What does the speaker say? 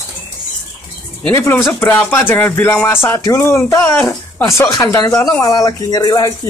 Ini belum seberapa, jangan bilang masak dulu, ntar masuk kandang sana malah lagi ngeri lagi.